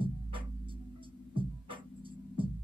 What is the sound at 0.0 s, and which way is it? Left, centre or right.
Music, centre.